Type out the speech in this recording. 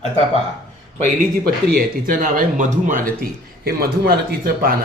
आता पहा, पहिली जी पत्री आहे तिचं नाव आहे मधुमालती. हे मधुमालतीचं पान.